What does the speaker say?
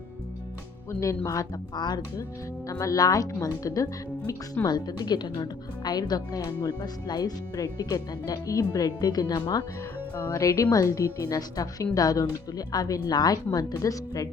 ಉಂದೆನ್ ಮಾತ ಪಾಡ್ದ್ ನಮ ಲಾಯ್ಕ್ ಮಲ್ತುದು ಮಿಕ್ಸ್ ಮಲ್ತುದು ಗೆತೊನೊಡು. ಐರ್ದೊಕ್ಕ ಯಾನ್ ಮುಲ್ಪ ಸ್ಲೈಸ್ ಬ್ರೆಡ್ ಗೆತೊಂದೆ. ಈ ಬ್ರೆಡ್ಗ್ ನಮ ರೆಡಿ ಮಲ್ದಿತ್ತಿನ ಸ್ಟಫಿಂಗ್ ದಾದ ಉಂಡು ತೂಲೆ, ಅವೆನ್ ಲಾಯ್ಕ್ ಮಲ್ತುದು ಸ್ಪ್ರೆಡ್.